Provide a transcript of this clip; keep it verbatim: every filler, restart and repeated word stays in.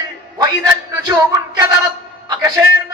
ওয়াইদান নুজুমুন কাদারাত, আকাশের।